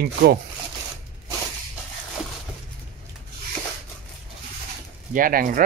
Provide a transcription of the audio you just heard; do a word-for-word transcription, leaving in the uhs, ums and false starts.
Giá đang rất.